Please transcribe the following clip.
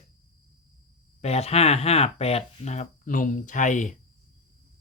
8558นะครับ หนุ่มชัย